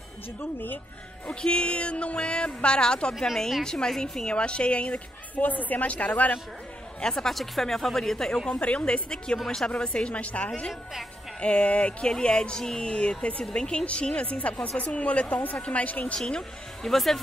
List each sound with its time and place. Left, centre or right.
0.4 s speech: left
1.2 s speech: centre
7.0 s speech: centre
7.3 s speech: centre
8.5 s speech: left
16.3 s speech: centre